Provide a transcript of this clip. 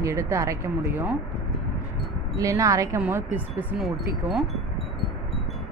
எடுத்து அரைக்க முடியும். இல்லைன்னா அரைக்கும் போது பிசு பிசுன்னு ஒட்டிக்கும்.